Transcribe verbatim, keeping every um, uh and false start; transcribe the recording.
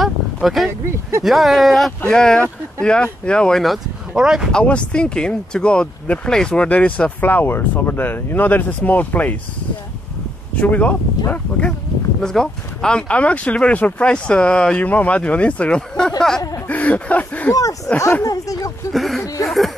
Okay. I agree. Yeah, yeah, yeah, yeah, yeah, yeah, yeah. Why not? All right. I was thinking to go the place where there is a flowers over there. You know, there is a small place. Yeah. Should we go? Yeah. Okay. Let's go. I'm I'm actually very surprised uh, your mom had me on Instagram. Of course, Anna is the your.